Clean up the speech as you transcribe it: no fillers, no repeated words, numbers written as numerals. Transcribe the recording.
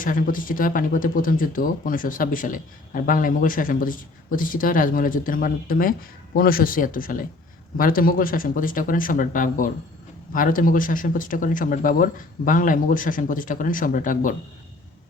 শাসন প্রতিষ্ঠিত হয় পানিপথের প্রথম যুদ্ধ 1526 সালে। আর বাংলায় মুঘল শাসন প্রতিষ্ঠিত হয় রাজমহলের যুদ্ধের মাধ্যমে 1576 সালে। ভারতের মুঘল শাসন প্রতিষ্ঠা করেন সম্রাট বাবর। ভারতের মুঘল শাসন প্রতিষ্ঠা করেন সম্রাট বাবর। বাংলায় মুঘল শাসন প্রতিষ্ঠা করেন সম্রাট আকবর।